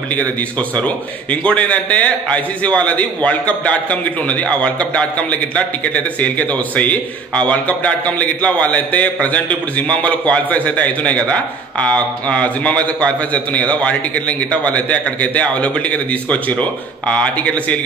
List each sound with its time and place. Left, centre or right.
0.1 s a man's voice: centre